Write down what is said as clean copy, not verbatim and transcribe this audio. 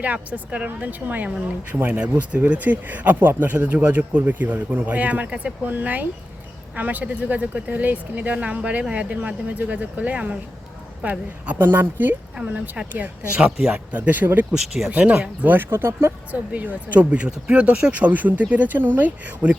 আফসোস করার মতন সময় আমার নেই। সময় নাই, বুঝতে পেরেছি। আপু, আপনার সাথে যোগাযোগ করবে কিভাবে কোনো ভাই? ভাই, আমার কাছে ফোন নাই। আমার সাথে যোগাযোগ করতে হলে স্ক্রিনে দেওয়া নাম্বারে ভাইয়াদের মাধ্যমে যোগাযোগ করলে আমার পাবে। আপনার নাম কি? আমার নাম সাথী আক্তার। সাথী আক্তার, দেশের বাড়ি কুষ্টিয়া, তাই না? কুষ্টিয়া, জি। বয়স কত আপনার? 24 বছর। 24 বছর। প্রিয় দর্শক, সবই শুনতে পেরেছেন উনি।